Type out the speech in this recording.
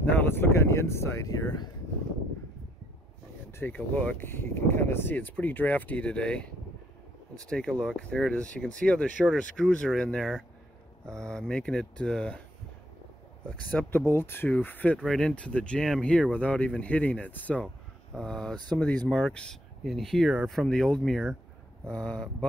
Now let's look on the inside here and take a look. You can kind of see it's pretty drafty today. Let's take a look. There it is. You can see how the shorter screws are in there, making it acceptable to fit right into the jamb here without even hitting it. So some of these marks in here are from the old mirror, but